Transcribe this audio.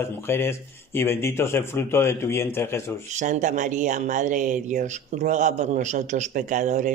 Mujeres, y bendito es el fruto de tu vientre, Jesús. Santa María, Madre de Dios, ruega por nosotros pecadores,